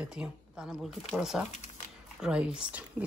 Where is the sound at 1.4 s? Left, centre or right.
Left.